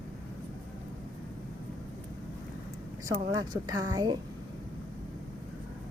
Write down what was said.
2 หลักสุดท้าย